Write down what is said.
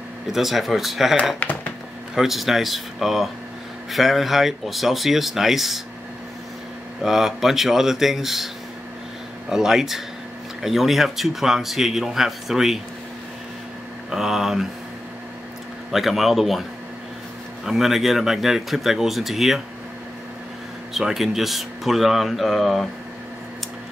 It does have hertz. Hertz is nice. Fahrenheit or Celsius, nice. Bunch of other things. A light. And you only have two prongs here. You don't have three. Like on my other one. I'm gonna get a magnetic clip that goes into here, so I can just put it on.